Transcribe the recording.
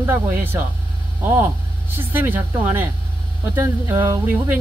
한다고 해서 시스템이 작동하네. 어떤 우리 후배.